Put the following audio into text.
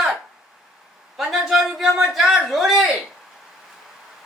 1500 રૂપિયામાં ચાર જોડી.